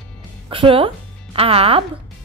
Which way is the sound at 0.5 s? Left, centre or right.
Centre.